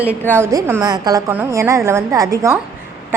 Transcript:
லிட்டராவது நம்ம கலக்கணும். ஏன்னா இதில் வந்து அதிகம்.